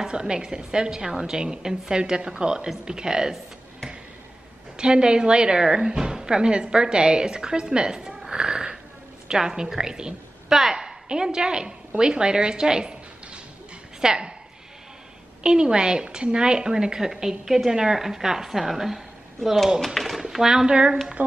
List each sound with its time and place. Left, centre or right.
0.1 s a woman's voice: centre
4.7 s a woman's voice: right
10.5 s a sound: centre
11.1 s speech: centre
14.0 s speech: right
15.4 s a woman's voice: right
19.8 s a sound: centre
20.2 s speech: centre
20.7 s speech: right